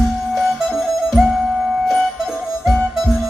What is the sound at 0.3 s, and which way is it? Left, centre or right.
Music, centre.